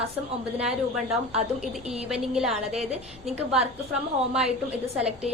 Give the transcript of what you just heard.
മാസം 9,000 രൂപ ഉണ്ടാവും. അതും ഇത് ഈവനിങ്ങിലാണ്. അതായത് നിങ്ങൾക്ക് work from home ആയിട്ടും ഇത് സെലക്ട്.